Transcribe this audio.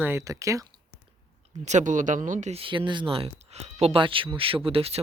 Знає таке. Це було давно десь, я не знаю. Побачимо, що буде в цьому.